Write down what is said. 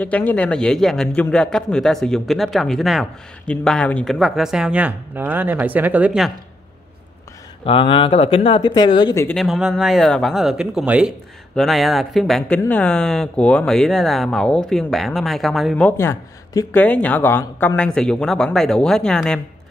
Chắc chắn với anh em là dễ dàng hình dung ra cách người ta sử dụng kính áp tròng như thế nào, nhìn bài và nhìn cảnh vật ra sao nha. Đó, anh em hãy xem hết clip nha. Còn cái loại kính tiếp theo tôi giới thiệu cho anh em hôm nay là vẫn là loại kính của Mỹ. Loại này là phiên bản kính của Mỹ, đây là mẫu phiên bản năm 2021 nha. Thiết kế nhỏ gọn, công năng sử dụng của nó vẫn đầy đủ hết nha anh em.